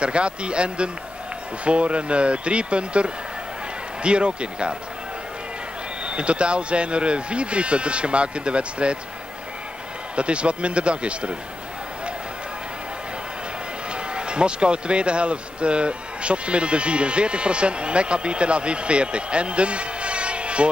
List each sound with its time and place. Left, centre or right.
0.0 s speech: right
6.0 s speech: right
10.1 s speech: right
14.1 s speech: right